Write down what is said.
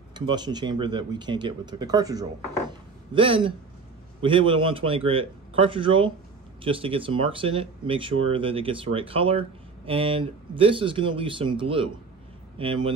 combustion chamber that we can't get with the cartridge roll. Then we hit it with a 120 grit cartridge roll just to get some marks in it, make sure that it gets the right color. And this is going to leave some glue. And when